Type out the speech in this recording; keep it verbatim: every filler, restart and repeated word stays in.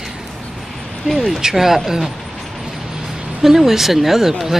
Really try. Uh, I wonder what's another place.